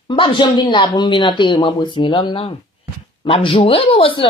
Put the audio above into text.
M pap janm vin la pou m vin antere manbo Similòm nan. M ap joure manbo Similòm.